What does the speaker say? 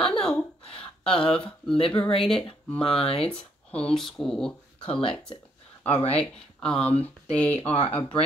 Know of Liberated Minds Homeschool Collective. All right. They are a brand.